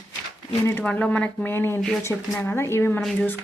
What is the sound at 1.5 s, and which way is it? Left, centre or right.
A woman's voice, left.